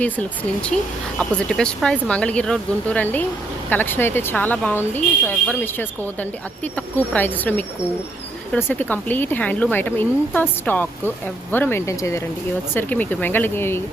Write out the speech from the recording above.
Silks నుంచి opposite best price, Mangalagiri road, Guntur అండి. Collection అయితే చాలా బాగుంది. సో ఎవ్వరు మిస్ చేసుకోవద్దండి. అతి తక్కువ ప్రైజెస్లో మీకు ఇక్కడ వచ్చేసరికి complete handloom item. ఇంత స్టాక్ ఎవ్వరు మెయింటైన్ చేయలేరండి. ఇది వచ్చేసరికి మీకు మంగళగిరి.